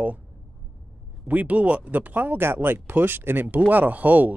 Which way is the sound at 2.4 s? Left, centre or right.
Right.